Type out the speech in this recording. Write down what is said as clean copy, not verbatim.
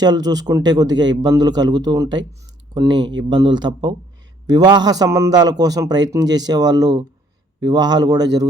చూసుకుంటే కొద్దిగా ఇబ్బందులు కలుగుతూ ఉంటాయి, కొన్ని ఇబ్బందులు తప్పవు. వివాహ సంబంధాల కోసం ప్రయత్నం చేసే వాళ్ళు వివాహాలు కూడా జరుగుతాయి.